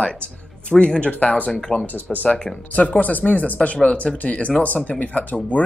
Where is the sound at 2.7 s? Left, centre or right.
Left.